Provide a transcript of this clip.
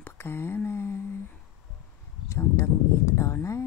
ផ្កាណាចង់ដឹងវាទៅដល់ណា។